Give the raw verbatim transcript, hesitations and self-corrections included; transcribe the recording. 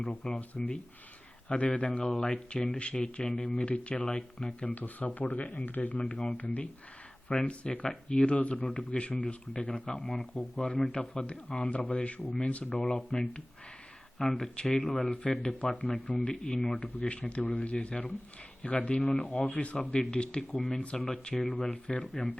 రూపంలో వస్తుంది. అదేవిధంగా లైక్ చేయండి, షేర్ చేయండి. మీరు ఇచ్చే లైక్ నాకు ఎంతో సపోర్ట్గా, ఎంకరేజ్మెంట్గా ఉంటుంది. ఫ్రెండ్స్, ఇక ఈరోజు నోటిఫికేషన్ చూసుకుంటే కనుక మనకు Government of the Andhra Pradesh Women's Development and Child Welfare Department నుండి ఈ నోటిఫికేషన్ అయితే విడుదల చేశారు. ఇక దీనిలోని Office of the District Women's and Child Welfare.